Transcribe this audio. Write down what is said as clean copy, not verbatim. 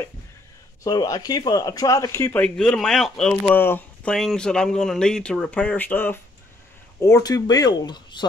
So I try to keep a good amount of things that I'm going to need to repair stuff or to build.